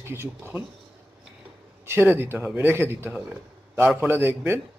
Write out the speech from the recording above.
কিছুক্ষণ ছেড়ে দিতে হবে, রেখে দিতে হবে। তার ফলে দেখবেন।